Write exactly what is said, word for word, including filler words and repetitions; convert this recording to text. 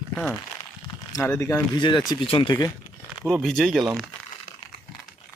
হ্যাঁ, আর এদিকে আমি ভিজে যাচ্ছি, পিছন থেকে পুরো ভিজেই গেলাম।